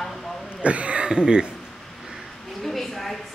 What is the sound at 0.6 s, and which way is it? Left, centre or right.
Speech, right.